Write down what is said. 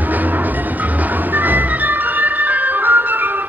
(no speech)